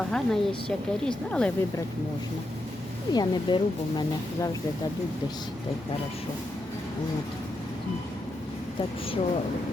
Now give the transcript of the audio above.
Погана є, всяке різне, але вибрати можна. Ну, я не беру, бо в мене завжди дадуть десь, та й хорошо. От. Так що.